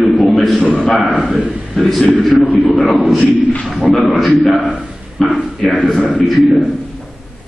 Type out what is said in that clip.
Un po' messo da parte, per il semplice motivo che Romolo sì, ha fondato la città, ma è anche fratricida.